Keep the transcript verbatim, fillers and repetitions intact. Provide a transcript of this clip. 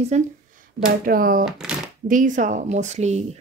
But uh, these are mostly.